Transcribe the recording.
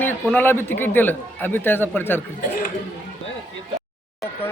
कोणाला बी तिकीट दिलं, आम्ही त्याचा प्रचार करतो.